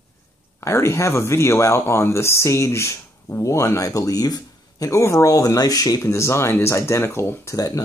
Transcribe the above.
I already have a video out on the Sage 1, I believe, and overall the knife shape and design is identical to that